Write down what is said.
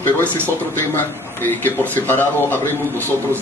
Pero ese es otro tema que por separado habremos nosotros.